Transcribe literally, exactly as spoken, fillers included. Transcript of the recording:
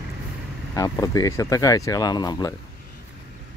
ആ പ്രദേശത്തെ കാഴ്ചകളാണ് നമ്മൾ.